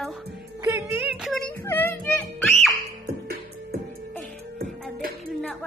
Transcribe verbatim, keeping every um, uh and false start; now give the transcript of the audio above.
Cause these twenty-five. I bet you're not.